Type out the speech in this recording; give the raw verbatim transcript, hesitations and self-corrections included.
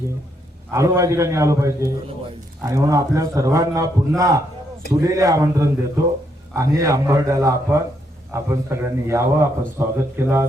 आलो पाहिजे का नाही आलो पाहिजे? आणि म्हणून आपल्या सर्वांना पुन्हा सुलेले आमंत्रण देतो आणि आंबर्ड्याला आपण आपण सगळ्यांनी यावं. आपण स्वागत केला.